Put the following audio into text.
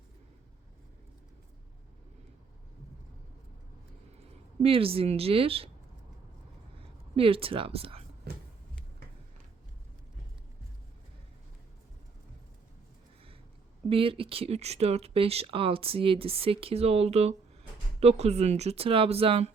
Bir zincir, bir trabzan. 1, 2, 3, 4, 5, 6, 7, 8 oldu. 9. trabzan.